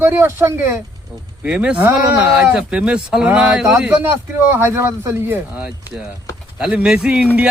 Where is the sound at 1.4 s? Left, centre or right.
Centre.